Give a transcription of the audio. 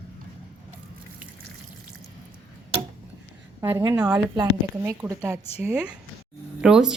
பாருங்கள், 4 பிளான்ட்டுக்குமே கொடுத்தாச்சு. ரோஸ்.